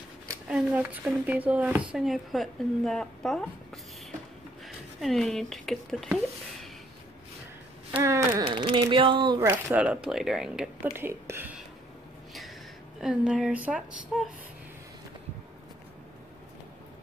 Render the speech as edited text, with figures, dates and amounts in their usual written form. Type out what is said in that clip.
And that's going to be the last thing I put in that box. And I need to get the tape. Maybe I'll wrap that up later and get the tape. And there's that stuff.